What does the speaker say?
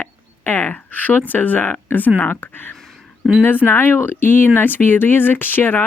Е. Що це за знак? Не знаю, і на свій ризик ще раз.